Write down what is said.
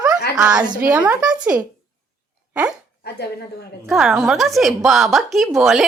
আসবে আমার কাছে? হ্যাঁ, আর যাবে না তোমার কাছে। কার আমার কাছে? বাবা কি বলে।